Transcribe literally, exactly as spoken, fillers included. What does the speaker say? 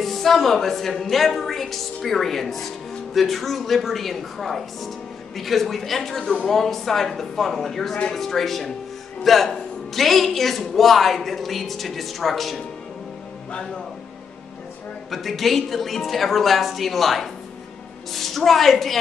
Some of us have never experienced the true liberty in Christ because we've entered the wrong side of the funnel. And here's the illustration. The gate is wide that leads to destruction. My Lord. That's right. But the gate that leads to everlasting life. Strive to